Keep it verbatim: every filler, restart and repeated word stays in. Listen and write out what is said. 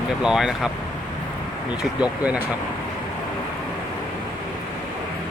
เรียบร้อยนะครับ มีชุดยกด้วยนะครับ